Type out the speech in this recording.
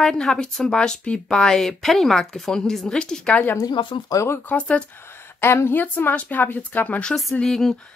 Beiden habe ich zum Beispiel bei Pennymarkt gefunden. Die sind richtig geil, die haben nicht mal 5 Euro gekostet. Hier zum Beispiel habe ich jetzt gerade meine Schüssel liegen.